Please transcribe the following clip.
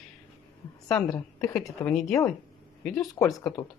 Сандра, ты хоть этого не делай. Видишь, скользко тут.